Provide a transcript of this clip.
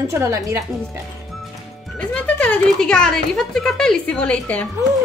Non ce l'ho la mira, mi dispiace. Smettetela di litigare, vi faccio i capelli se volete.